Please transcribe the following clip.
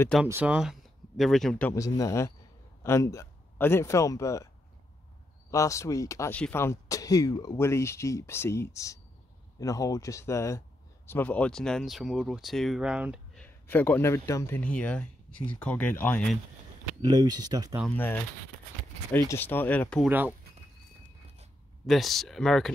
The dumps are, the original dump was in there, and I didn't film, but last week I actually found two Willys Jeep seats in a hole just there. Some other odds and ends from World War II around. I think I've got another dump in here. You see some corrugated iron, loads of stuff down there. I only just started, I pulled out this American